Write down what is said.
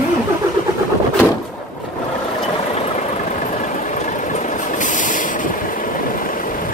(no speech)